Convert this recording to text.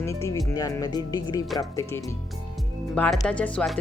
राजनीतिविज्ञानमध्ये degree प्राप्त केली. भारताच्या.